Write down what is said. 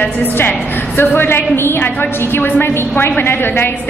else's strength. So for like me, I thought GK was my weak point. When I realized